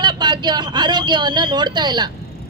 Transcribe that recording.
ಭಾಗ್ಯ ಆರೋಗ್ಯವನ್ನ ನೋಡ್ತಾ ಇಲ್ಲ.